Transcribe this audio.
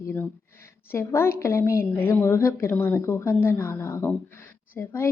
தீரும். செவ்வாய்க்கிழமை என்பது முருகப்பெருமானுக்கு உகந்த நாளாகும். செவ்வாய்.